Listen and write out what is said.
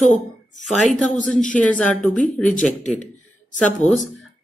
So 5,000 shares are to be rejected. Suppose